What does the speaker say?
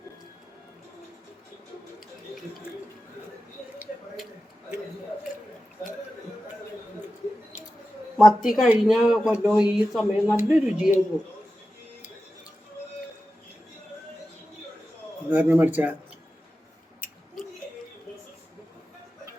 മത്തി കഴിഞ്ഞ കൊല്ലം ഈ സമയം നല്ല രുചിയായിരുന്നു. കാരണം മേടിച്ച.